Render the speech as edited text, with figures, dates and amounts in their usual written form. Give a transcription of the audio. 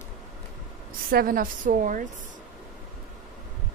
Seven of Swords.